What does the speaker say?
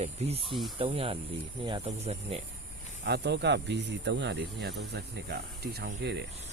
BC 304 232အာသောက BC 304 232ကတည်ထောင်ခဲ့တယ်။